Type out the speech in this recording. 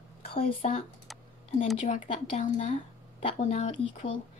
Close that and then drag that down there. That will now equal